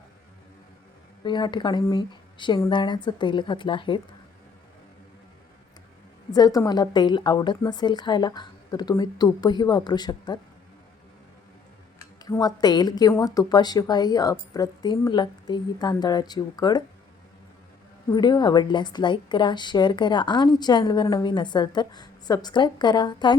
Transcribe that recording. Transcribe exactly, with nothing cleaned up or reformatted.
या ठिकाणी मी शेंगदाण्याचं तेल घातलं आहे. जर तुम्हाला तेल आवडत नसेल खायला तर तुम्ही तूपही वापरू शकता किंवा तेल किंवा तुपाशिवायही अप्रतिम लागते ही तांदळाची उकड. व्हिडिओ आवडल्यास लाईक करा, शेअर करा आणि चॅनलवर नवीन असेल तर सबस्क्राईब करा. Thank.